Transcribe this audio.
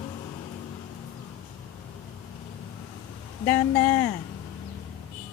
ด้านหน้า